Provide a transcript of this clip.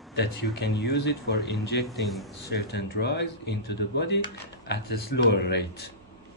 That you can use it for injecting certain drugs into the body at a slower rate.